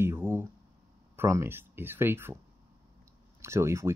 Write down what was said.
He who promised is faithful. So if we